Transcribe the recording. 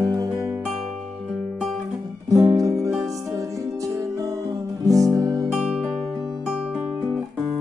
Tutto questo dice non sa.